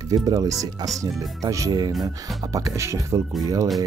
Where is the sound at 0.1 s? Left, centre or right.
Right.